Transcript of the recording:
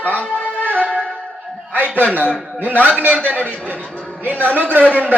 ಆಯ್ತು ಅಣ್ಣ, ನಿನ್ನ ಆಜ್ಞೆಯಂತೆ ನಡೆಯುತ್ತೇನೆ. ನಿನ್ನ ಅನುಗ್ರಹದಿಂದ.